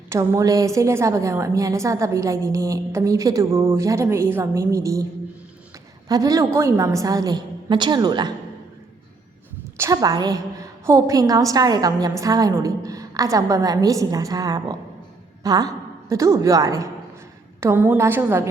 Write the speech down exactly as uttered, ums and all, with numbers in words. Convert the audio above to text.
ဒေါ်မိုးလည်းဆေးလက်စပကံကိုအမြန်လက်စသတ်ပေးလိုက်သည်နှင့်သမီးဖြစ်သူကိုရတမေအေးစွာမေးမိသည်။ဘာဖြစ်လို့ကိုယ့်အိမ်မှာမစားလဲမချက်လို့လား။ချက်ပါတယ်။ဟိုဖင်ကောင်းစတားတဲ့ကောင်ကြီးကမစားခိုင်းလို့လေ။အားကြောင့်ပန်ပန်အမေစီလာစားရတာပေါ့။ဘာဘသူ့ကိုပြောရလဲ။ဒေါ်မိုးနားရှုပ်စွာ။